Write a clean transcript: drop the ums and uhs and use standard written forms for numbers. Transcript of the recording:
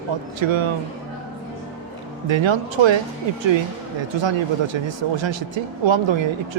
지금 내년 초에 입주인 두산위브 더 제니스 오션시티 우암동에 입주.